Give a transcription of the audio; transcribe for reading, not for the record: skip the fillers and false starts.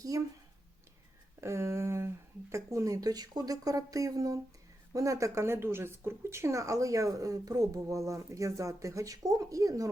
Таку ниточку декоративну. Вона така не дуже скручена, але я пробувала в'язати гачком і нормально.